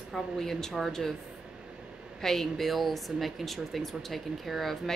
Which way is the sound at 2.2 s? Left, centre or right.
Centre.